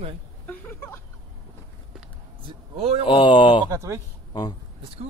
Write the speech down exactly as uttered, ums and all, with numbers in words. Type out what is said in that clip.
Oh, jongen. Oh. Pak het weg. Oh. Is het goed?